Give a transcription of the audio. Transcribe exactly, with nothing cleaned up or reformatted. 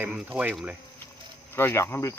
ต็มถ้วยผมเลย ก็อยากให้พี่